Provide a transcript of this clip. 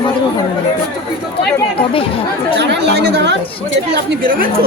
তোমাদেরও ভালো লাগবে। তবে হ্যাঁ, প্রচুর দাম এদের কাছে। আপনি বেরোবেন।